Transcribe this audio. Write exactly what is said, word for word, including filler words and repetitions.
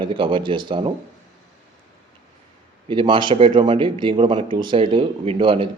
అనేది కవర్ చేస్తాను. ఇది మాస్టర్ బెడ్రూమ్ అండి. దీని కూడా మనకు two side window అనేది.